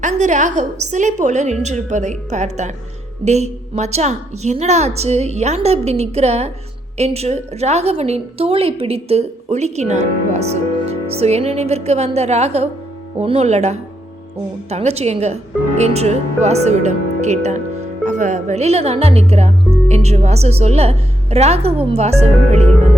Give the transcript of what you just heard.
அங்கு ராகவ் சிலை போல நின்றிருப்பதை பார்த்தான். டேய் மச்சான், என்னடா ஆச்சு, ஏன்டா இப்படி நிற்கிற என்று ராகவனின் தோளை பிடித்து ஒழுக்கினான் வாசு. சுயநினைவிற்கு வந்த ராகவ், ஒன்றும் இல்லடா, உன் தங்கச்சி எங்க என்று வாசுவிடம் கேட்டான். அவ வெளியில தாண்டா நிற்கிறா என்று வாசு சொல்ல ராகவும் வாசுவும் வெளியில் வந்தார்.